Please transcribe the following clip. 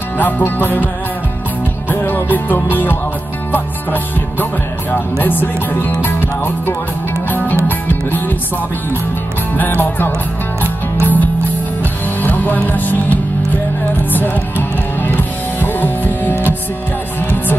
Na poprvé bylo by to mílo, ale fakt strašně dobré. Já nezvyklý na odpor, líný slabý, ne motor. Problém naší generace, ví si každý, co